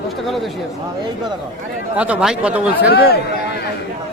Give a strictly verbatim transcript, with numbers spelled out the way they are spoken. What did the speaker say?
দশ টাকা হলেও বেশি আছে। কত ভাই, কত বলছেন?